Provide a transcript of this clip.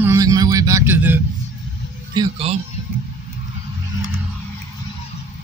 I'll make my way back to the vehicle.